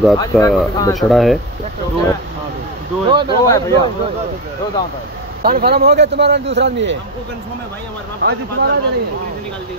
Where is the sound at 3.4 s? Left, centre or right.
Centre.